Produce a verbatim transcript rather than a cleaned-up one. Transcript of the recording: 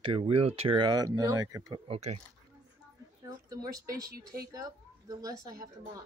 The wheelchair out and then Nope. I could put, okay. Nope. The more space you take up, the less I have to mop.